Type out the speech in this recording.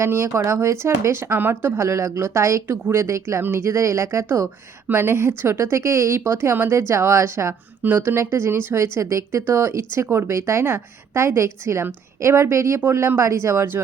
নিয়ে করা হয়েছে। আর বেশ আমার তো ভালো লাগলো, তাই একটু ঘুরে দেখলাম। নিজেদের এলাকা তো, মানে ছোট থেকে এই পথে আমাদের যাওয়া আসা, নতুন একটা জিনিস হয়েছে, দেখতে তো ইচ্ছে করবেই, তাই না? তাই দেখছিলাম। এবার বেরিয়ে পড়লাম বাড়ি যাওয়ার জন্য।